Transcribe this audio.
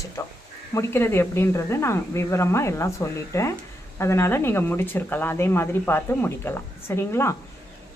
முடிக்கிறது எப்படின்றது நான் விவரமாக எல்லாம் சொல்லிட்டேன். அதனால் நீங்கள் முடிச்சிருக்கலாம். அதே மாதிரி பார்த்து முடிக்கலாம். சரிங்களா?